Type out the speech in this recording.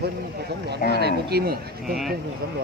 เพิ่นผสมหลอดมาได้บ่กี่มื้อเพิ่งผสมหลอด